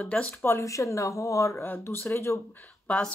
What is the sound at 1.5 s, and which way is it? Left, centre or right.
Speech, left.